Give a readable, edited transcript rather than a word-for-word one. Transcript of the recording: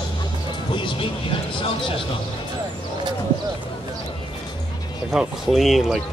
Please meet behind the sound system. Look how clean, like.